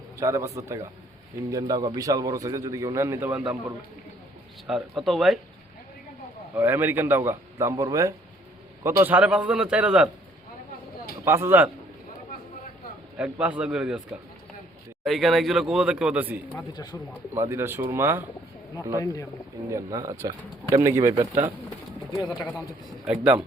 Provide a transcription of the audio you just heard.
5,500 টাকা। ইন্ডিয়ান ডাউকা, বিশাল বড় সাইজের, যদি কেউ নেন নিতে পারেন, দাম পড়বে কত ভাই? ও, আমেরিকান ডাউকা, দাম পড়বে কত? 5,500 না 4,000? 5,000। এক 5,000 করে দিই আজকে। এইখানে একজোড়া কবুতর দেখতে পাচ্ছি। মাদিটা সুরমা। মাদিরা সুরমা। নটটা ইন্ডিয়ান। ইন্ডিয়ান না? আচ্ছা, কেমনে কি ভাই পেটটা? 2,000 টাকা দাম চাইতেছে। একদম।